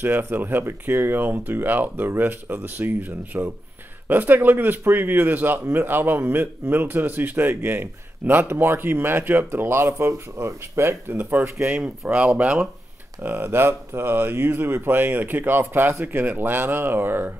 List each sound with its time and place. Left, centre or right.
0.0 s speech: right
11.6 s speech: right
13.2 s speech: right